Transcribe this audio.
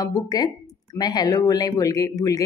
Book है। मैं hello बोलना ही भूल गई।